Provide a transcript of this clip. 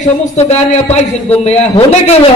সমস্ত গান পাইছেন কমবে হলে কেউ।